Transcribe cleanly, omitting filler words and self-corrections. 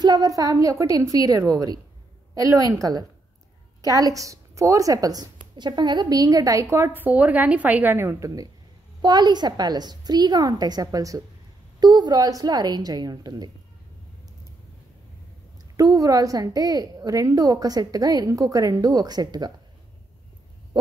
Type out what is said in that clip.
Flower family ఒకటి inferior ovary, yellow in colour. Calyx 4 sepals చెప్పాం కదా, being a dicot 4 కానీ 5 కానీ ఉంటుంది. పాలీసెపాలస్, ఫ్రీగా ఉంటాయి సెపల్స్. 2 వ్రాల్స్లో అరేంజ్ అయ్యి ఉంటుంది. 2 వ్రాల్స్ అంటే 2 ఒక సెట్గా, ఇంకొక 2 ఒక సెట్గా.